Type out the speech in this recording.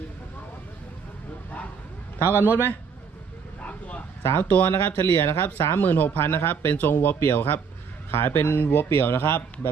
เท่ากันหมดไหม สามตัวนะครับ เฉลี่ยนะครับ36,000นะครับ เป็นทรงวัวเปี่ยวครับ ขายเป็นวัวเปี่ยวนะครับแบบ